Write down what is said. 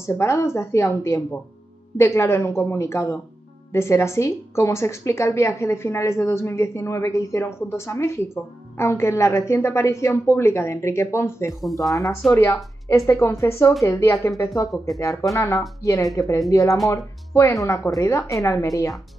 Separados de hacía un tiempo, declaró en un comunicado. De ser así, ¿cómo se explica el viaje de finales de 2019 que hicieron juntos a México? Aunque en la reciente aparición pública de Enrique Ponce junto a Ana Soria, este confesó que el día que empezó a coquetear con Ana y en el que prendió el amor fue en una corrida en Almería.